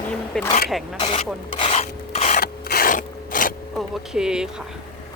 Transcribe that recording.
นี่มันเป็นน้ำแข็งนะคะทุกคน โอเคค่ะ